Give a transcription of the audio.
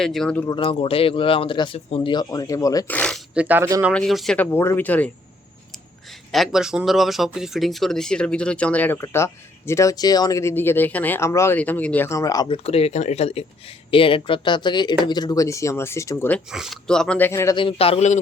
যে কোনো দুর্ঘটনা ঘটে, এগুলো আমাদের কাছে ফোন দিয়ে অনেকে বলে। তো তার জন্য আমরা কী করছি, একটা বোর্ডের ভিতরে একবার সুন্দরভাবে সব কিছু ফিটিংস করে দিচ্ছি। এটার ভিতরে হচ্ছে আমাদের অ্যাডাপ্টারটা, যেটা হচ্ছে অনেকে দিকে দেয়, এখানে আমরা আগে দিতাম, কিন্তু এখন আমরা আপডেট করে এখানে এটা এই অ্যাডাপ্টারটা থেকে এটার ভিতরে ঢুকে দিচ্ছি আমরা সিস্টেম করে। তো আপনারা দেখেন, এটাতে কিন্তু তারগুলো কিন্তু।